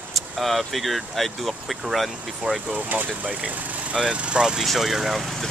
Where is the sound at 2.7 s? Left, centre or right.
Right.